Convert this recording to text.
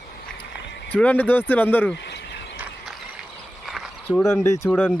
చూడండి దోస్తులు అందరూ, చూడండి చూడండి.